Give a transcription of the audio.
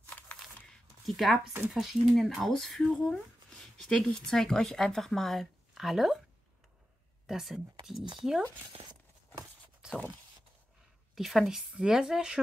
Die gab es in verschiedenen Ausführungen. Ich denke, ich zeige euch einfach mal alle. Das sind die hier. So. Die fand ich sehr, sehr schön.